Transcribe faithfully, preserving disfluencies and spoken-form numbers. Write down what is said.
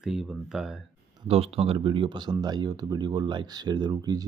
ही बनता है। तो दोस्तों अगर वीडियो पसंद आई हो तो वीडियो को लाइक शेयर ज़रूर कीजिए।